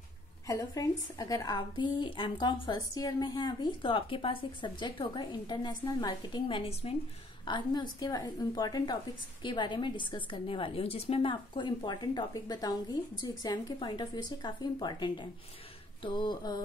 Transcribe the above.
Hello friends, अगर आप भी MCom first year में हैं अभी, तो आपके पास एक सब्जेक्ट होगा international marketing management. आज मैं उसके इम्पोर्टेंट टॉपिक्स के बारे में डिस्कस करने वाली हूँ, जिसमें मैं आपको इम्पोर्टेंट टॉपिक बताऊंगी जो एग्जाम के point of view से काफ़ी इम्पोर्टेंट है। तो